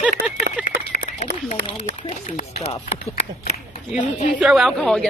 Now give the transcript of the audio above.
I didn't know how you christen stuff. You throw alcohol against.